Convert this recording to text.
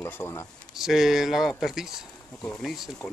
La zona. La perdiz, la codorniz, el conejo.